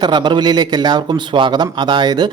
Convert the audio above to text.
Rubber വിലയിലേക്ക് എല്ലാവർക്കും സ്വാഗതം. അതായത്